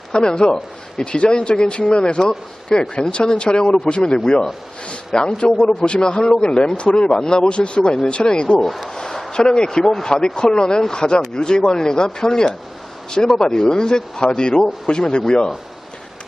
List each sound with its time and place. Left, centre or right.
0.1 s a man's voice: left
8.6 s speech: centre
9.0 s a sound: centre
9.3 s a man's voice: centre